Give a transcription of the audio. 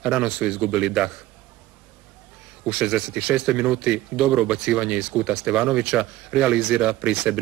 rano su izgubili dah. U 66. minuti dobro ubacivanje iz kuta Stevanovića realizira pri sebi.